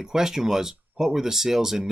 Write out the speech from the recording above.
The question was, what were the sales in